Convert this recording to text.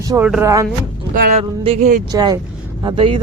Shoulder आणि गळा रुंदी घ्यायची आहे. आता इथं.